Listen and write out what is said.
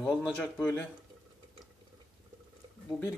Alınacak böyle. Bu bir.